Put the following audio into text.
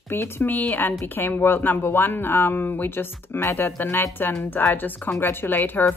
Beat me and became world number one. We just met at the net and I just congratulate her.